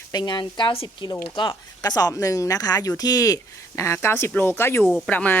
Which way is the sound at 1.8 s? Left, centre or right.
Left.